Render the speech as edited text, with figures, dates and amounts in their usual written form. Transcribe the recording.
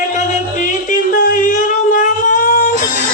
ಬೇಕಾದ್ರೆ ಪ್ರೀತಿಯಿಂದ ಹೀರೋ ಮಾಮ ಅಂತ.